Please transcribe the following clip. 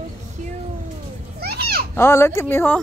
Cute. Oh, look at mijo.